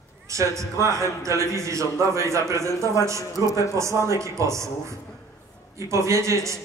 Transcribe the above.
Przed gmachem telewizji rządowej zaprezentować grupę posłanek i posłów i powiedzieć.